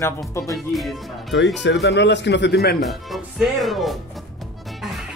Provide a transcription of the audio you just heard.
Από αυτό το γύρισμα. Το ήξερε, ήταν όλα σκηνοθετημένα. Το ξέρω.